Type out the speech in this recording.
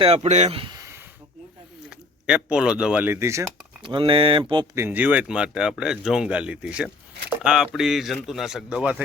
આપણે એપોલો દવા લીધી છે અને પોપટીન જીવાત માટે આપણે ઝોંગા લીધી છે. આ આપણી જંતુનાશક દવા થઈ.